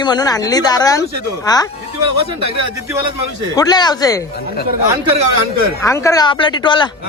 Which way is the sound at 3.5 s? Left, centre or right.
Centre.